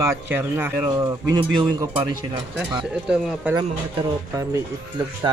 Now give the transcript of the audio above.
Butcher na. Pero binubiewing ko pa rin sila. Tapos ito nga pala mga tropa, may itlog tayo.